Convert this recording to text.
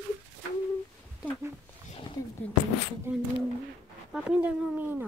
Aprindem lumina.